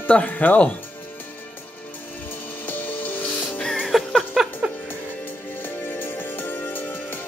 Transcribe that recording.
The hell?